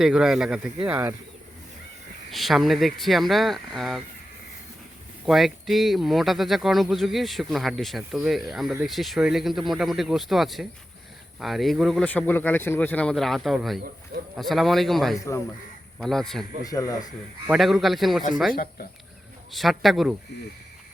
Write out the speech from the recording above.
তেঘরা এলাকা থেকে। আর সামনে দেখছি আমরা কয়েকটি মোটা তাজা করানো উপযোগী শুকনো হাড্ডি সার। তবে আমরা দেখছি শরীরে কিন্তু মোটামুটি গোস্ত আছে। আর এই গরুগুলো সবগুলো কালেকশন করেছেন আমাদের আতাউর ভাই। আসসালামু আলাইকুম ভাই। আসসালাম ভাই। ভালো আছেন? ইনশাআল্লাহ আছে। কয়টা গরু কালেকশন করছেন ভাই? 7টা। 7টা গরু।